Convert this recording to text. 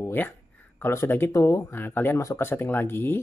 ya. Kalau sudah gitu, nah, kalian masuk ke setting lagi.